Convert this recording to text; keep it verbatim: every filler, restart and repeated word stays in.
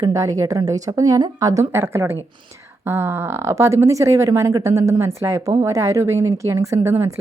ഉണ്ടോ അലിഗേറ്റർ ഉണ്ടോ ചോദിച്ചു. അപ്പോൾ ഞാൻ അതും ഇറക്കൽ തുടങ്ങി. അപ്പോൾ അതിൽ നിന്ന് ചെറിയ വരുമാനം കിട്ടുന്നുണ്ടെന്ന് മനസ്സിലായപ്പോൾ ഒരായിരം രൂപയെങ്കിലും എനിക്ക് ഏണിങ്സ് ഉണ്ടെന്ന് മനസ്സിലായി.